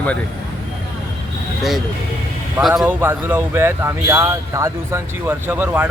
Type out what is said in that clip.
मध्ये. बाळाभाऊ बाजूला उभे आहेत. आम्ही या 10 दिवसांची वर्षभर वाट.